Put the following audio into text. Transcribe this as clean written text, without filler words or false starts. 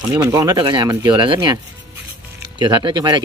Còn nếu mình có con nít đó cả nhà mình chừa lại ít nha, chừa thịt đó chứ không phải là.